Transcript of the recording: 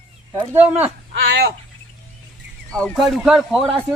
હેડ દો હમણાં. આયો. આ ઉખાડ ઉખાડ ખોડ.